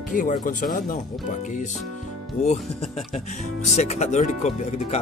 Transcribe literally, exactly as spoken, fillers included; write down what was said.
Aqui, o ar-condicionado não. Opa, que isso. O, o secador de, de cabelo.